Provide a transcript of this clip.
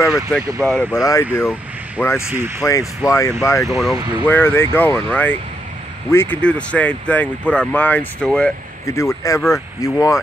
Ever think about it, but I do. When I see planes flying by or going over me, where are they going, right? We can do the same thing. We put our minds to it. You can do whatever you want.